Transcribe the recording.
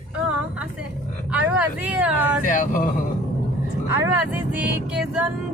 অঁ, আছে। আৰু আজি যিকেইজন।